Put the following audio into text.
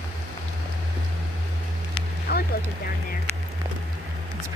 I want to look down there. It's